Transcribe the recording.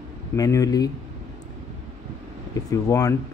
manually if you want.